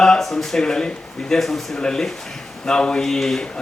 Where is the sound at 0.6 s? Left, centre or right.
Centre.